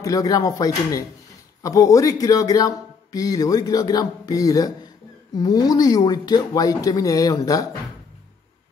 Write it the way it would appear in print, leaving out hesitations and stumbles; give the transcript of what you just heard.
Kilogram of vitamin A. അപ്പോൾ 1 kilogram peel 3 unit vitamin A ഉണ്ട്.